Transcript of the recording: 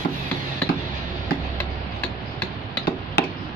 (no speech)